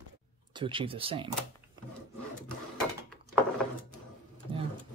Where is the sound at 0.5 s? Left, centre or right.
Centre.